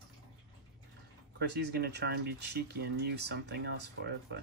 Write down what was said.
Of course, he's going to try and be cheeky and use something else for it, but